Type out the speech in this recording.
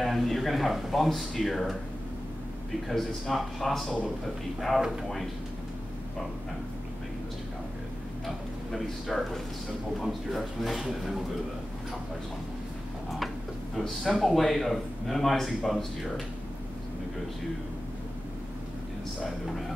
You're going to have bump steer because it's not possible to put the outer point. Well, I'm making this too complicated. Let me start with the simple bump steer explanation, and then we'll go to the complex one. The simple way of minimizing bump steer, so I'm going to go to inside the rim.